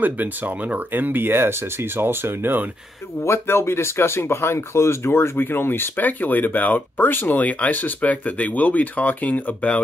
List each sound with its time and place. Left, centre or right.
0.0 s speech: right
3.2 s speech: left